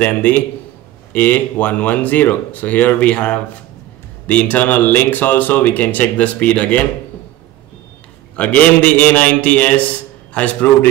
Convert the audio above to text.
Than the A110. So here we have the internal links also. We can check the speed again. Again, the A90s has proved